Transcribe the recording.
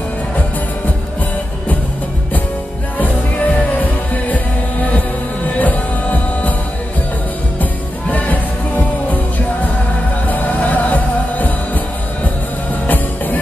La siente, la escucha.